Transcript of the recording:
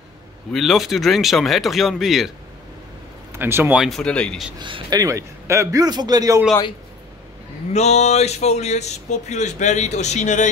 We love to drink some Hertog Jan beer. And some wine for the ladies. Anyway, beautiful gladioli. Nice foliage, populus buried or cinerea.